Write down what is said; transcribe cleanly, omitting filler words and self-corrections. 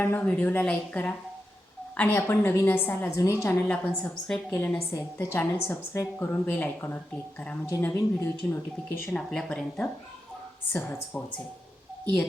मित्रांनो, व्हिडिओला लाईक करा आणि आपण नवीन असाल, अजूनही चॅनलला आपण सबस्क्राईब केलं नसेल तर चॅनल सबस्क्राईब करून बेल आयकॉनवर क्लिक करा, म्हणजे नवीन व्हिडिओची नोटिफिकेशन आपल्यापर्यंत सहज पोहोचेल.